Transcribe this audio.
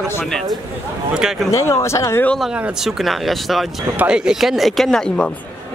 Nog maar net. We kijken nog. Nee joh, we zijn al heel lang aan het zoeken naar een restaurantje. Hey, ik ken daar iemand.